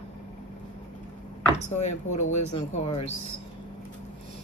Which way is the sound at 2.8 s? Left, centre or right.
Left.